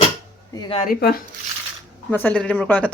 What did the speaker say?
ಈಗ ಆರೀಫ ಮಸಾಲೆ ರೆಡಿ ಮಾಡ್ಕೊಳಕತ್ತ.